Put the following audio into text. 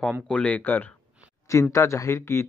Form को लेकर चिंता जाहिर की।